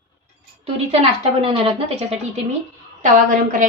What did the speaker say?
तुरीचा नाश्ता बनवणार आहोत ना, त्याच्यासाठी इथे मी तवा गरम करायला.